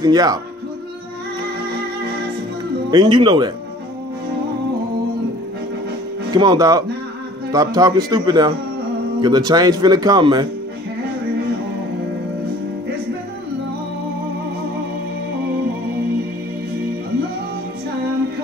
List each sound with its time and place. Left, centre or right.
0.0 s speech: centre
2.9 s speech: centre
6.3 s speech: centre